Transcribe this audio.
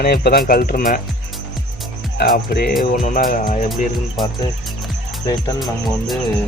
நானே இப்போ தான் கழட்டுருந்தேன். அப்படியே ஒன்று ஒன்றா எப்படி இருக்குன்னு பார்த்து ரிட்டன் நம்ம வந்து.